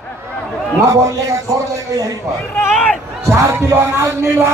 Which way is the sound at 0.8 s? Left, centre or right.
Right.